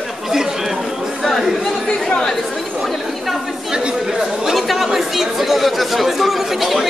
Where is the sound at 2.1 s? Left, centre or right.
Centre.